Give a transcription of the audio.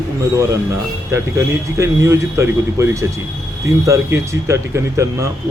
उमेदवारांना त्या ठिकाणी जी काही नियोजित तारीख होती परीक्षेची, 3 तारखेची, त्या ठिकाणी त्यांना.